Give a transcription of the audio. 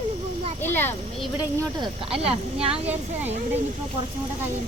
ഇല്ല, ഇവിടെ ഇങ്ങോട്ട് വെക്കാം. അല്ല, ഞാൻ വിചാരിച്ചത് ഇവിടെ ഇനിയിപ്പോൾ കുറച്ചും കൂടെ കഴിയുമ്പോൾ.